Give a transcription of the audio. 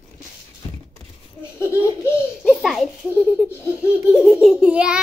This side. Yeah.